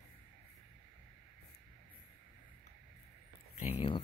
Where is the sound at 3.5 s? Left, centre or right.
Left.